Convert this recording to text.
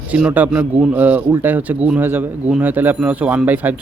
চিহ্নটা আপনার গুণ, উল্টায় হচ্ছে গুণ হয়ে যাবে। গুণ হয়ে তাহলে আপনার হচ্ছে 1/5।